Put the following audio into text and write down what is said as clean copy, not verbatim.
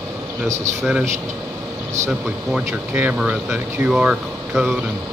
This is finished. Simply point your camera at that QR code and